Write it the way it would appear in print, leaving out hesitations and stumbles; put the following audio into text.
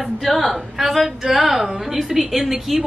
That's dumb. How's that dumb? It used to be in the keyboard.